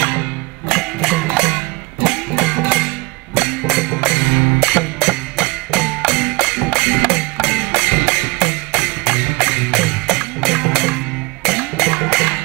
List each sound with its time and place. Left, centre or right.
0.0 s music: left
0.7 s music: centre
1.3 s music: centre
2.0 s music: centre
4.6 s music: centre